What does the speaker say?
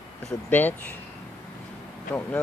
There's a bench. Don't know.